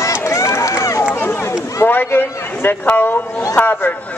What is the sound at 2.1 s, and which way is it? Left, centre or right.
Speech, left.